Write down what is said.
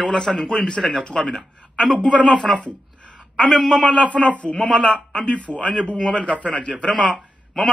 Walasa nin ko in bɛ se ka ɲɛ cogoya min na, an bɛ gouvernement fana fo, an bɛ Mamala fana fo. Mamala, an b'i fo. An ye Bubu Mabel ka fɛn lajɛ vraiment.